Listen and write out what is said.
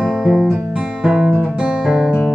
(no speech)